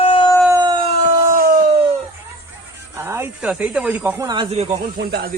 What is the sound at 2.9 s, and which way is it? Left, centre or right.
Speech, centre.